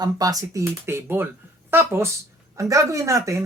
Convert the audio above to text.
Ampacity table. Tapos, ang gagawin natin,